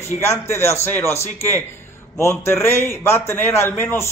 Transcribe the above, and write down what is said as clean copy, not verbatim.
Gigante de Acero. Así que Monterrey va a tener al menos